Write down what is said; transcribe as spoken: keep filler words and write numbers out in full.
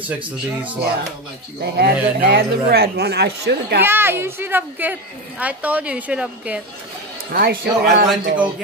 Six of these left. They had, the, had the red one. I should have got. Yeah, you should have get. I told you, you should have get. No, I should have got I went to go.